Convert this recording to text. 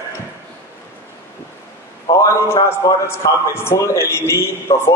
All E-Class models come with full LED performance.